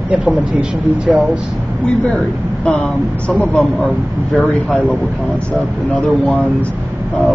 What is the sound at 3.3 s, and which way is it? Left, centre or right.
Speech, centre.